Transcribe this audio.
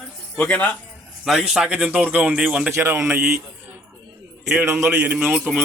ఓకేనా? నా దగ్గర స్టాక్ అయితే ఎంతవరకు ఉంది? 100 చీర ఉన్నాయి. 700, 800, 900.